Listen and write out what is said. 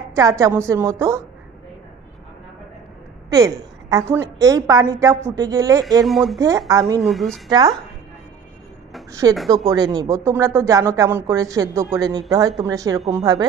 চা চামচের মতো তেল। এখন এই পানিটা ফুটে গেলে এর মধ্যে আমি নুডলসটা সেদ্ধ করে নিব। তোমরা তো জানো কেমন করে সেদ্ধ করে নিতে হয়, তোমরা সেরকমভাবে।